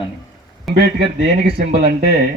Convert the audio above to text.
అంబేద్కర్ దేనికి సింబల్ అంటే